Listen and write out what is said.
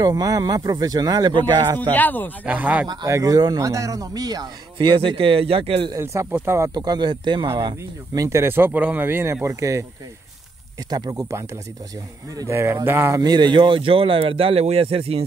Más profesionales, porque hasta estudiados. Ajá, agrónomos. Más de agronomía. Fíjese que ya que el sapo estaba tocando ese tema, va, me interesó, por eso me vine, porque está preocupante la situación. Mire, de verdad, mire, yo la verdad le voy a ser sincero.